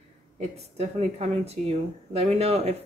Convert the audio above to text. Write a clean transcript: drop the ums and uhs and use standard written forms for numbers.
It's definitely coming to you. Let me know if